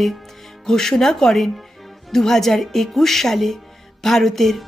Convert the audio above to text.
ঘোষণা করেন 2021 সালে ভারতের।